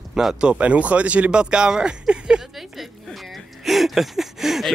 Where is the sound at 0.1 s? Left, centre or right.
Centre.